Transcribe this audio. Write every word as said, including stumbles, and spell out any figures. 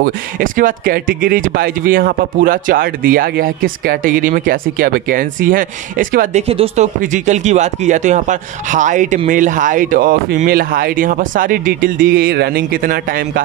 इसके बाद categories wise भी यहाँ पर पूरा चार्ट दिया गया है, किस कैटेगरी में कैसे क्या वैकेंसी है। इसके बाद देखिए दोस्तों फिजिकल की बात की जाए तो यहाँ पर height, male height और फीमेल हाइट, यहाँ पर सारी डिटेल दी गई है। रनिंग कितना टाइम का।